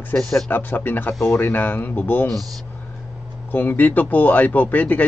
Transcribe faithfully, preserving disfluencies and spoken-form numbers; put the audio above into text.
Magse-set up sa pinakatore ng bubong. Kung dito po ay po pwede kayo.